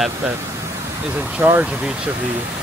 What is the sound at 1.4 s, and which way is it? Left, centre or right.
Speech, right.